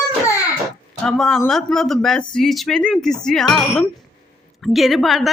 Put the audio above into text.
Ama anlatmadım. Ben suyu içmedim ki, suyu aldım. Geri bardak.